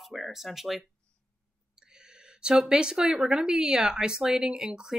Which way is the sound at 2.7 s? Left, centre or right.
Centre.